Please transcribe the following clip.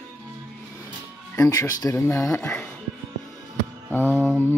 Interested in that.